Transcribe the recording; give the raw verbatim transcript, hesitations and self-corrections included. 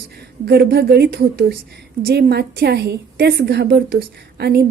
गर्भगळीत होतोस, जे माथ्य आहे त्यास घाबरतोस आणि.